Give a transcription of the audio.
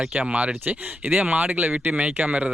வாழ்க்கையாக மாறிடுச்சு. இதே மாடுகளை விட்டு மேய்க்காம.